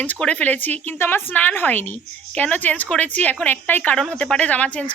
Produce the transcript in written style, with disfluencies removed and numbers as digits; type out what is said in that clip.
Change করে ফেলেছি, কিন্তু আমার স্নান হয়নি। কেন চেঞ্জ করেছি এখন একটাই কারণ হতে পারে জামা চেঞ্জ।